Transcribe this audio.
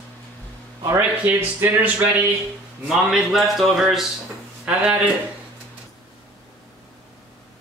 All right, kids, dinner's ready. Mom made leftovers. Have at it.